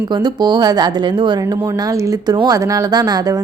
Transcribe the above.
வந்து போகாது. அதுலேருந்து ஒரு 2-3 நாள் இழுத்துரும். அதனால தான் நான் அதை வந்து.